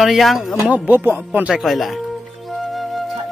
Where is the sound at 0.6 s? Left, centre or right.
Right.